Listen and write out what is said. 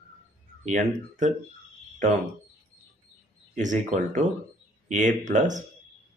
Nth term is equal to a plus.